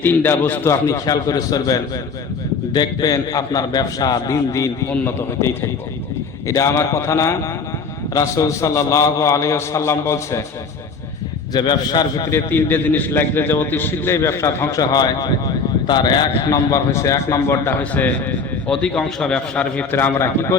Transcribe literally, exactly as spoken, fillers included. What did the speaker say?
তিনটা বস্তু আপনি খেয়াল করে চলবেন, দেখবেন আপনার ব্যবসা দিন দিন উন্নত হইতেই থাকবে। এটা আমার কথা না, রাসূল সাল্লাল্লাহু আলাইহি সাল্লাম বলছে যে ব্যবসার ভিতরে তিনটে জিনিস লাগলে যে অতি শীঘ্রই ব্যবসা ধ্বংস হয়। তার এক নম্বর হয়েছে, এক নম্বরটা হয়েছে অধিকাংশ ব্যবসার ভিতরে আমরা কি করি?